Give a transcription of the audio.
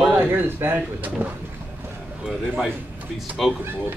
I hear the Spanish was number one. Well, they might be spoken more.